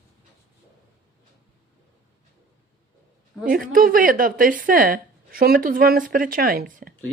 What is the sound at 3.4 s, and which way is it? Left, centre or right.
Speech, right.